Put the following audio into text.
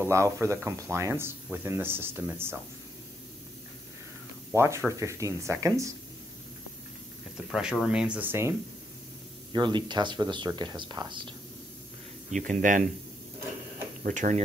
Allow for the compliance within the system itself. Watch for 15 seconds. If the pressure remains the same, your leak test for the circuit has passed. You can then return your